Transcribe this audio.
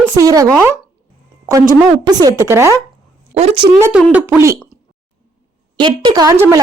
சீரகம், கொஞ்சமாக உப்பு சேர்த்துக்கிறேன். ஒரு சின்ன துண்டு புளி, 8 காஞ்ச.